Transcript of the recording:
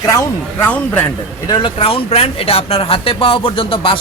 Crown ব্র্যান্ডের, এটা হলো ক্রাউন ব্র্যান্ড। এটা আপনার হাতে পাওয়া পর্যন্ত।